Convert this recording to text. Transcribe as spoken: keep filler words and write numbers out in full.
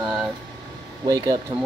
I wake up tomorrow.